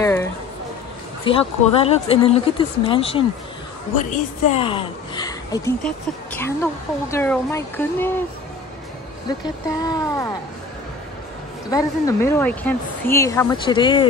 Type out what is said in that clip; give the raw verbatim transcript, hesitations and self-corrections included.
See how cool that looks? And then look at this mansion. What is that? I think that's a candle holder. Oh my goodness. Look at that. That is in the middle. I can't see how much it is.